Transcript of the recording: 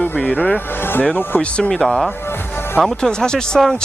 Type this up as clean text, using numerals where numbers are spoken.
SUV를 내놓고 있습니다. 아무튼 사실상